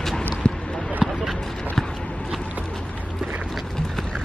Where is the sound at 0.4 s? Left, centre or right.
Centre.